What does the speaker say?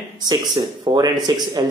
6, 4 and 6।